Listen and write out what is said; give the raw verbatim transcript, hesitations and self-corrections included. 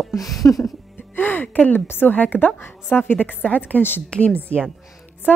كنلبسو هكذا صافي. داك الساعات كنشد ليه مزيان.